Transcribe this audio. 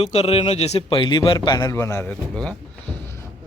कर रहे हो ना, जैसे पहली बार पैनल बना रहे हो तुम लोग, हाँ?